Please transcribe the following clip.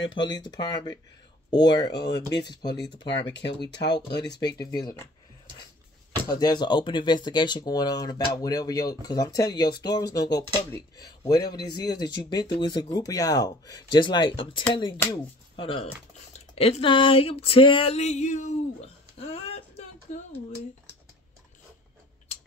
Police Department or Memphis Police Department. Can we talk unexpected visitor? Because there's an open investigation going on about whatever your... Because I'm telling you, your story's going to go public. Whatever this is that you've been through, it's a group of y'all. Just like I'm telling you. Hold on. And I am telling you, I'm not going.